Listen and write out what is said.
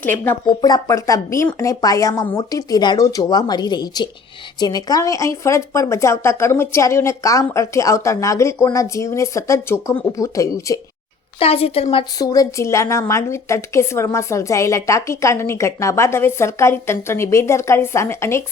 સ્લેબના પોપડા પડતા બીમ અને પાયામાં મોટી તિરાડો જોવા મળી રહી છે, જેને કારણે અહીં ફરજ પર બજાવતા કર્મચારીઓને કામ અર્થે આવતા નાગરિકોના જીવને સતત જોખમ ઊભું થયું છે. તાજેતરમાં જ સુરત જિલ્લાના માંડવી તડકેશ્વરમાં સર્જાયેલા ટાંકીકાંડની ઘટના બાદ હવે સરકારી તંત્રની બેદરકારી સામે અનેક